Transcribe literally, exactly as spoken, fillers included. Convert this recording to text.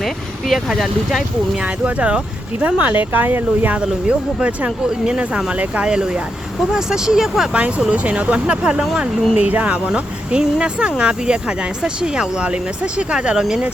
ပြီးတဲ့ခါကျလူကြိုက်ပိုများတယ်။သူကကြတော့ဒီဘက်မှာလည်းကားရပ်လို့ရတယ်လို့မျိုးဟိုဘက်ခြမ်းကိုမျက်နှာစာမှာလည်းကားရပ်လို့ရတယ်။ဟိုဘက်ဆယ့်ရှစ်ရပ်ကွက်ပိုင်းဆိုလို့ရှိရင်တော့သူကနှစ်ဖက်လုံးကလူနေကြတာပေါ့နော်။ဒီနှစ်ဆယ့်ငါးပြီးတဲ့ခါကျရင်ဆယ့်ရှစ်ရောက်သွားလိမ့်မယ်။ဆယ့်ရှစ်ကကြတော့မျက်နှာ